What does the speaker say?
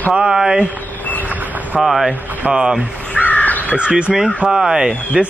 Hi. Hi. Excuse me? Hi. This